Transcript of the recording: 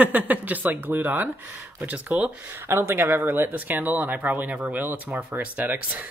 just like glued on, which is cool. I don't think I've ever lit this candle, and I probably never will. It's more for aesthetics.